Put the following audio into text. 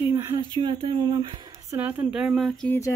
Mahalakshmi Mata Om Sanatan Dharma Ki Jai.